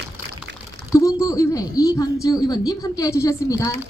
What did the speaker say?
도봉구의회 이강주 의원님 함께해 주셨습니다.